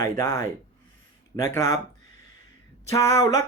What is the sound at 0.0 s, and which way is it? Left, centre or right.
Speech, centre.